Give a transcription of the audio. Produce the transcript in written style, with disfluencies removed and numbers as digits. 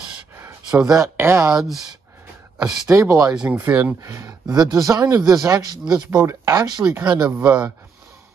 So that adds a stabilizing fin. The design of this boat actually kind of